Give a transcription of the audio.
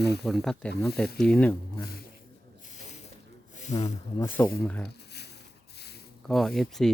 ลุงพลป้าแตนตั้งแต่ตี 1นะครับ เขามาส่งนะครับ ก็ FC